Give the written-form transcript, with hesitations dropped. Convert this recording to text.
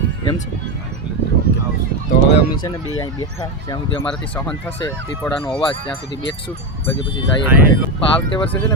એમ છે. તો હવે અમે છે ને બે અહીં બેઠા, જ્યાં સુધી અમારાથી સહન થશે પીપોડાનો અવાજ ત્યાં સુધી બેઠશું, પછી પછી જઈએ. પણ આવતે વર્ષે છે ને.